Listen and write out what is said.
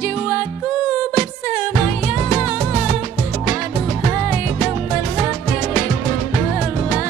Jiwaku bersemayam, aduhai gemerlap diliput.